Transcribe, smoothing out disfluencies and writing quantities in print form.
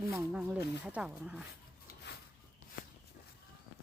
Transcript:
หม่องนั่งเล่นเขาเจ้านะคะ